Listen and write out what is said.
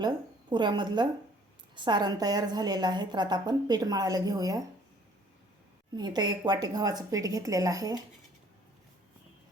पुऱ्यामधलं सारण तयार झालेलं आहे. तर आता आपण पीठ मळायला घेऊया. मी इथं एक वाटी गव्हाचं पीठ घेतलेलं आहे.